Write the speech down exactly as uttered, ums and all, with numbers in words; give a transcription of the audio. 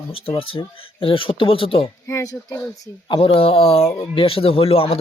বুঝতে পারছি। এটা সত্যি বলছো তো? হ্যাঁ, সত্যি বলছি। আবার আহ, বিয়ের সাথে হইলো আমাদের।